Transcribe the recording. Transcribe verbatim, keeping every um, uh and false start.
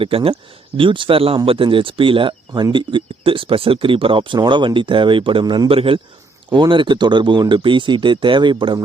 இருக்காங்க. டியூட்ஸ் ஃபேர்லாம் ஐம்பத்தஞ்சு ஹெச்பியில் வண்டி with special creeper ஆப்ஷனோட வண்டி தேவைப்படும் நண்பர்கள் ஓனருக்கு தொடர்பு கொண்டு பேசிட்டு தேவைப்படும்.